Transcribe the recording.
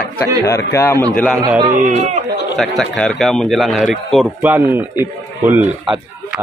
Cek harga menjelang hari, cek harga menjelang hari kurban Idul Adha.